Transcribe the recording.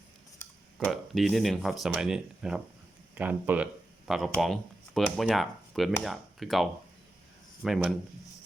ก็ดีนิดนึงครับสมัยนี้นะครับ การเปิดปากกระป๋อง เปิดไม่ยาก เปิดไม่ยากคือเก่า ไม่เหมือน